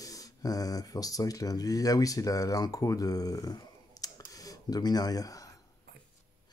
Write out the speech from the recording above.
First Strike, lundi. Ah oui, c'est l'inco de Dominaria.